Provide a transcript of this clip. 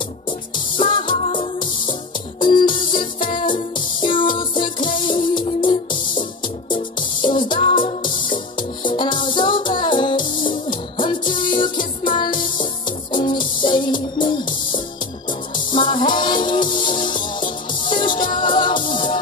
My heart, and as it fell, you rose to claim it. It was dark, and I was over until you kissed my lips and you saved me. My hands, they're strong.